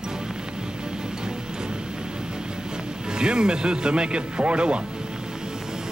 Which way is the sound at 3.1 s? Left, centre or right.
Right.